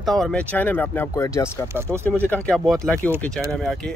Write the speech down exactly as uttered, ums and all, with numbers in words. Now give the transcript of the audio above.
और मैं चाइना में अपने आप को एडजस्ट करता। तो उसने मुझे कहा कि आप बहुत लकी हो कि चाइना में आके।